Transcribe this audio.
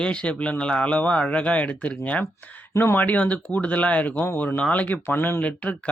ஷேப்பில் நல்லா அளவாக அழகாக எடுத்துருக்குங்க. இன்னும் மடி வந்து கூடுதலாக இருக்கும். ஒரு நாளைக்கு 12 லிட்டரு.